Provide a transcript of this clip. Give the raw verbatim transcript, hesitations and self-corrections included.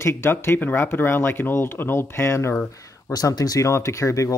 Take duct tape and wrap it around like an old an old pen or, or something so you don't have to carry a big roll.